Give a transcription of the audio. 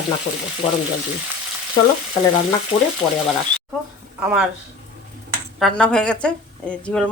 রান্না করবো গরম জল দিয়ে। চলো তাহলে রান্না করে পরে আবার আসবো। আমার রান্না হয়ে গেছে, এই জিওল।